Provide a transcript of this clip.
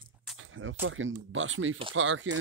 They'll fucking bust me for parking.